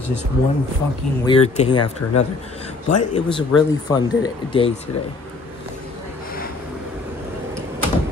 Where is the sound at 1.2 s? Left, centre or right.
Centre.